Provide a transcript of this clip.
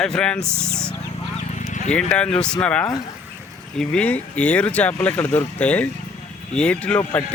Hi friends, ఏంటని చూస్తున్నారా? ఇవి ఏరు చేపలు ఇక్కడ దొరుకుతాయి. ఏటిలో పట్టి.